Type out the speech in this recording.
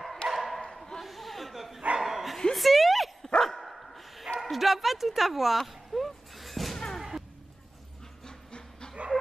Si. Je dois pas tout avoir.